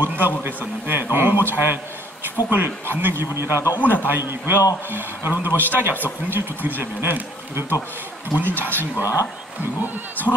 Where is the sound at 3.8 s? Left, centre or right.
Left.